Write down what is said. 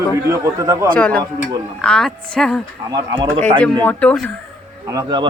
Video করতে থাকো, আমি চলো। খাওয়া শুরু করলাম। আচ্ছা। এই যে আমারও তো টাইম নেই। মটন। আমাকে আবার।